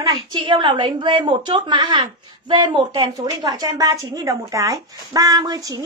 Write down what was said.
Này, chị yêu nào lấy V1 chốt mã hàng. V1 kèm số điện thoại cho em 39.000 đồng một cái. 39.